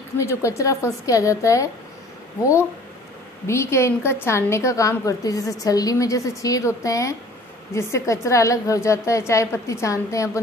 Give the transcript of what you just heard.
में जो कचरा फंस के आ जाता है वो बीक है इनका छानने का काम करती है। जैसे छलनी में जैसे छेद होते हैं जिससे कचरा अलग हो जाता है, चाय पत्ती छानते हैं अपन।